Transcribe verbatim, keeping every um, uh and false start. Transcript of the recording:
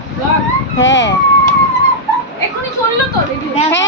হ্যাঁ। এখনই চললো তো। হ্যাঁ।